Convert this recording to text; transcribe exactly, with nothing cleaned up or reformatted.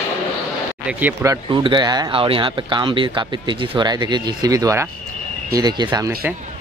देखिए पूरा टूट गया है और यहाँ पे काम भी काफ़ी तेज़ी से हो रहा है। देखिए जे सी बी द्वारा, ये देखिए सामने से।